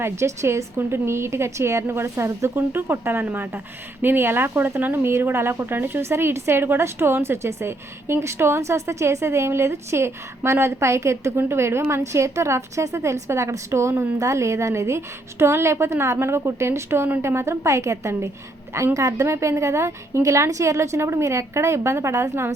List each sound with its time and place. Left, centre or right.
0.0 s a woman's voice: right
13.9 s a woman's voice: right
14.2 s a woman's voice: right